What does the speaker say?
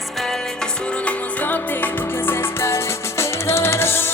Ezberledi, sorunumuz yok değil, bu kez ezberledi. Geri döner.